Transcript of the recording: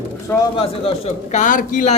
সব আছে দর্শক, কার কি লাগে।